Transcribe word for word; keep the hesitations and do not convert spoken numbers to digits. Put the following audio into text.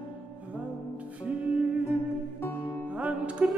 And fear and